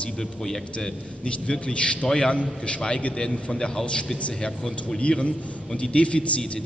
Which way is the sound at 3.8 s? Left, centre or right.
Left.